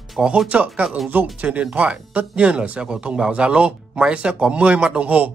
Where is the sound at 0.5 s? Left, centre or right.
Right.